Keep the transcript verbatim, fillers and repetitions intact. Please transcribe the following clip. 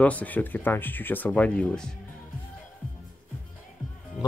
И все-таки там чуть-чуть освободилось.